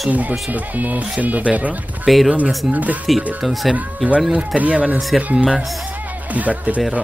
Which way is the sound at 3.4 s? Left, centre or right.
Centre.